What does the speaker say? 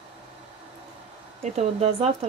Это вот до завтра.